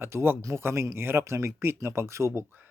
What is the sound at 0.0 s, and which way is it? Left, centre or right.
Speech, right.